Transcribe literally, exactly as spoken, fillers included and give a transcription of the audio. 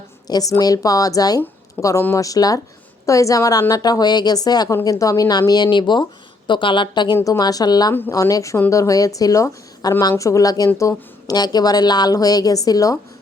Smell পাওয়া যায় গরম মশলার। তো এই যে আমার রান্নাটা হয়ে গেছে, এখন কিন্তু আমি নামিয়ে নিব। তো কালারটা কিন্তু মাশাআল্লাহ অনেক সুন্দর হয়েছিল, আর মাংসগুলা কিন্তু একেবারে লাল হয়ে গেছিলো।